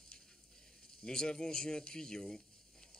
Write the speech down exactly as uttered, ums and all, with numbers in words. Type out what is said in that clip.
Nous avons eu un tuyau.